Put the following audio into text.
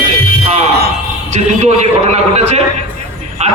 হ্যাঁ, যে দুটো যে ঘটনা ঘটেছে।